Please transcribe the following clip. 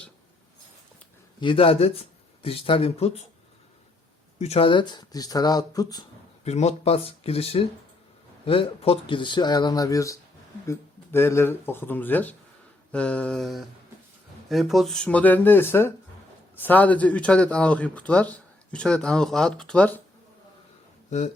7 adet dijital input, 3 adet dijital output, bir Modbus girişi ve pot girişi, ayarlanabilir değerleri okuduğumuz yer. EPO33 modelinde ise sadece 3 adet analog input var. 3 adet analog output var.